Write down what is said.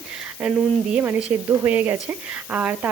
নুন দিয়ে, মানে সেদ্ধ হয়ে গেছে। আর।